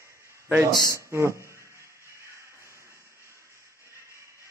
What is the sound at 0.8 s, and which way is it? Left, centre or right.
Speech, right.